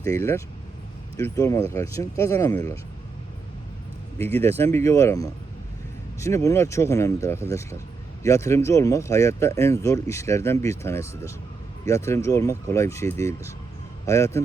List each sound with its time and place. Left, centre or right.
0.1 s speech: centre
4.2 s speech: right
4.4 s speech: centre